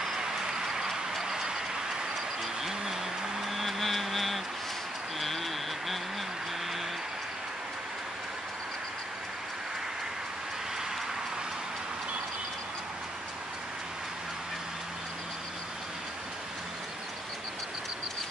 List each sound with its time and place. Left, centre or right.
0.2 s vehicle: right
2.6 s a sound: centre
3.4 s vehicle: centre